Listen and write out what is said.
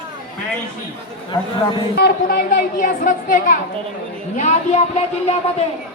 82. 18 पुन्हा एकदा इतिहास रचते का? याआधी आपल्या जिल्ह्यामध्ये.